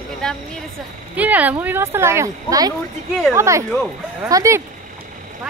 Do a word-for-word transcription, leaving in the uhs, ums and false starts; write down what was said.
दामी रहेछ। तिमीहरूलाई मुभी कस्तो लाग्यो भाइ? के भाइ सन्दीप।